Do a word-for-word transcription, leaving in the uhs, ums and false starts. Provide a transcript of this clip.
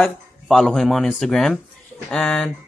Follow him on Instagram. And